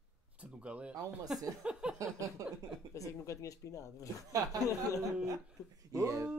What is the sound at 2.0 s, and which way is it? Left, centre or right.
Speech, right.